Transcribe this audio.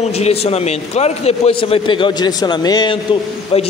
Um direcionamento. Claro que depois você vai pegar o direcionamento, vai